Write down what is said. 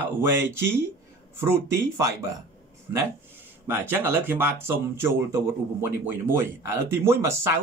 Veggie Fruity Fiber ណា។ បាទ អញ្ចឹងឥឡូវខ្ញុំបាទសូមចូលទៅរូបមន្តនីមួយៗ។ ឥឡូវទី1 ម្សៅ។